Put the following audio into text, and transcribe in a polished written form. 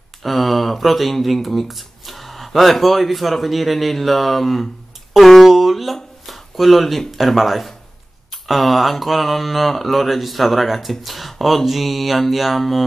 Protein drink mix. Vabbè, poi vi farò vedere nel haul quello lì, Herbalife. Ancora non l'ho registrato, ragazzi. Oggi andiamo.